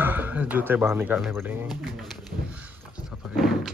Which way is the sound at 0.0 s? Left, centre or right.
Centre.